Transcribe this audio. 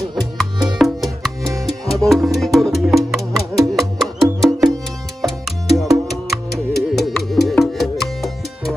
Amorcito de mi alma, te amaré.